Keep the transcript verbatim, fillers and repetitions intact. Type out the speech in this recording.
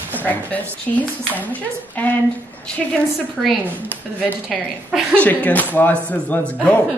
For breakfast, cheese for sandwiches, and chicken supreme for the vegetarian. Chicken slices, let's go.